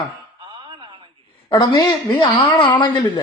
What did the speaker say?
എടാ നീ ആണാണെങ്കിലില്ലേ.